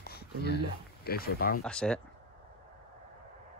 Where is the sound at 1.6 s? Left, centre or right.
Centre.